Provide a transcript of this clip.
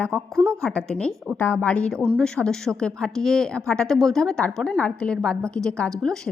কখনো ফাটাতে নেই, ওটা বাড়ির অন্য সদস্যকে ফাটাতে বলতে হবে। তারপরে নারকেলের বাদবাকি যে কাজগুলো।